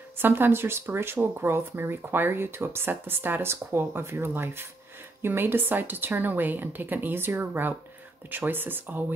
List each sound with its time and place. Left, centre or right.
0.2 s a woman's voice: right